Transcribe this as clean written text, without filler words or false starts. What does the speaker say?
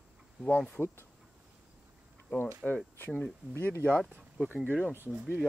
1 foot. Evet, şimdi 1 yard, bakın görüyor musunuz? 1